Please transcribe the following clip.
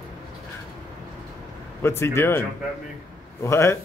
What's he doing? Jump at me. What?